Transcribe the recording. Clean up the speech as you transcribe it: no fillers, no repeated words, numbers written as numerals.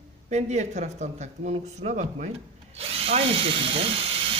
Ben diğer taraftan taktım. Onun kusuruna bakmayın. Aynı şekilde.